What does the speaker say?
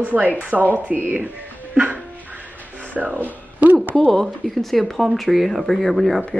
It's like salty. So, ooh, cool. You can see a palm tree over here when you're up here.